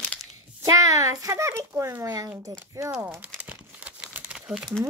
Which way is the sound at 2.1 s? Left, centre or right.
Right.